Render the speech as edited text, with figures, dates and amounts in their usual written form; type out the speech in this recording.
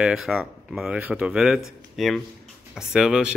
איך המערכת עובדת עם ה server.